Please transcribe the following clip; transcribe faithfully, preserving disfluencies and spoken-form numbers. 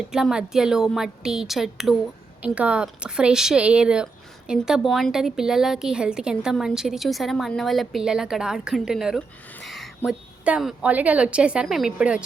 చెట్ల మధ్యలో మట్టి, చెట్లు, ఇంకా ఫ్రెష్ ఎయిర్ ఎంత బాగుంటుంది. పిల్లలకి హెల్త్కి ఎంత మంచిది. చూసారా, మా అన్న వాళ్ళ పిల్లలు అక్కడ ఆడుకుంటున్నారు. మొత్తం ఆల్రెడీ వాళ్ళు వచ్చేసారు, మేము ఇప్పుడే వచ్చాము.